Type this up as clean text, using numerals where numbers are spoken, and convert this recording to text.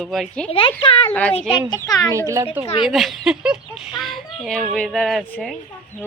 আর কি। আজকে মেঘলা তো ওয়েদার আছে।